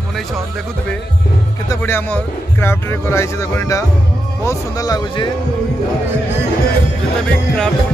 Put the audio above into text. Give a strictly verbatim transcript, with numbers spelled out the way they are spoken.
ବନେଇଛନ୍। ଦେଖୁଥିବେ କେତେ ବଢ଼ିଆ ଆମର କ୍ରାଫ୍ଟରେ କରାହେଇছে। ଦେଖୁନ୍, ଏଇଟା ବହୁତ ସୁନ୍ଦର ଲାଗୁଛେ। ଯେତେ ବି କ୍ରାଫ୍ଟ।